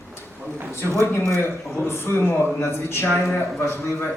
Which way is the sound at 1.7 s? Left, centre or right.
Left.